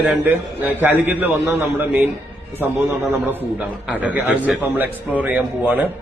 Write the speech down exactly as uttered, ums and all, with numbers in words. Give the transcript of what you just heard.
രണ്ട്, കാലിക്കറ്റിൽ വന്നാൽ നമ്മുടെ മെയിൻ സംഭവം എന്ന് പറഞ്ഞാൽ നമ്മുടെ ഫുഡാണ്. അതെ, ഓക്കെ, അതിപ്പോ നമ്മൾ എക്സ്പ്ലോർ ചെയ്യാൻ പോവാണ്.